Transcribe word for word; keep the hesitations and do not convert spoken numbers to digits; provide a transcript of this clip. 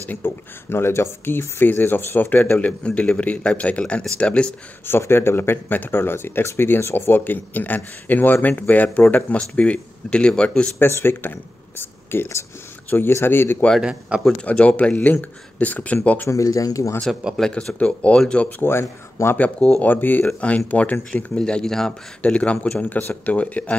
Tool, knowledge of key phases of software delivery life cycle and established software development methodology, experience of working in an environment where product must be delivered to specific time scales. So ये सारी required है। आपको job apply link description box में मिल जाएंगी, वहाँ से आप apply कर सकते हो ऑल जॉब्स को। एंड वहाँ पे आपको और भी इंपॉर्टेंट लिंक मिल जाएगी जहाँ आप टेलीग्राम को ज्वाइन कर सकते हो।